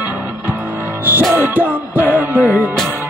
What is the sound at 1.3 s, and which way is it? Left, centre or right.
Music, right.